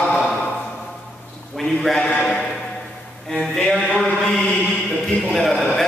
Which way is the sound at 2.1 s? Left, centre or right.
Left.